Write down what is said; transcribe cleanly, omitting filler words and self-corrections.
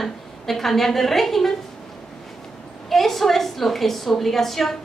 De cambiar de régimen. Eso es lo que es su obligación.